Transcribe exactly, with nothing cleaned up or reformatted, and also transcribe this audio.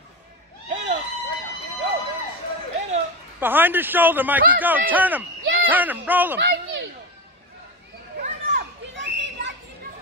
Head up. Head up. Behind the shoulder, Mikey. Go. Turn him. Yes. Turn him. Roll him. Mikey.